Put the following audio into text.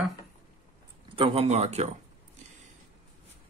Então vamos lá aqui, ó.